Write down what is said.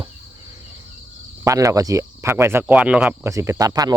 ปั่นแล้วก็สิพักไว้สักก่อนเนาะครับ ก็สิไปตัดพันธุ์